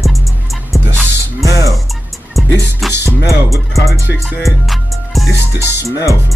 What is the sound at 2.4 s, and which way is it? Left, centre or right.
Music, centre.